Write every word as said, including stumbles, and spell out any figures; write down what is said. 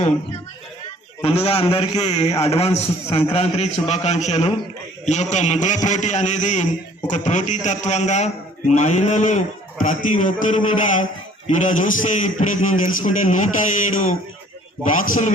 ముందుగా అందరికీ అడ్వాన్స్ సంక్రాంతి శుభాకాంక్షలు. ఈ యొక్క ముగ్గుల పోటీ అనేది ఒక పోటీతత్వంగా మహిళలు ప్రతి ఒక్కరు కూడా, ఈడ చూస్తే ఇప్పుడే నేను తెలుసుకుంటే నూట ఏడు బాక్సులు.